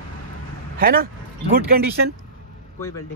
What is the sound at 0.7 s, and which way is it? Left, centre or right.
Speech, right.